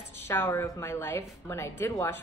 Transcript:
Shower of my life. When I did wash